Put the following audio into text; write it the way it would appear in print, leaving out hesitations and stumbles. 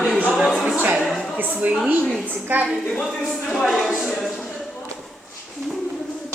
Дуже надзвичайно, такі своєрідні, цікаві. І от він стрибає ще.